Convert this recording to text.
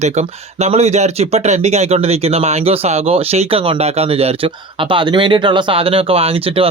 നമ്മൾ വിചാരിച്ചു ഇപ്പോൾ ട്രെൻഡിങ് ആയിക്കൊണ്ട് നിൽക്കുന്ന mango sago shake അങ്ങ് ഉണ്ടാക്കാമെന്ന് വിചാരിച്ചു. അപ്പോൾ അതിന് വേണ്ടിയിട്ടുള്ള സാധനമൊക്കെ വാങ്ങിച്ചിട്ട്.